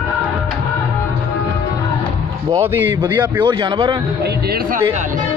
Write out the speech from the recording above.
بہت ہی ودھیا پیور جانور۔ بھائی 1.5 سال دا۔